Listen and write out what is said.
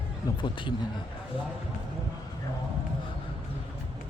หลวงปู่ทิม